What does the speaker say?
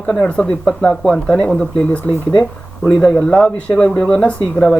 2024 ಅಂತಾನೆ ಒಂದು playlist link ಇದೆ. ಉಳಿದ ಎಲ್ಲ ವಿಷಯಗಳ ವಿಡಿಯೋಗಳನ್ನು ಶೀಘ್ರವಾಗಿ.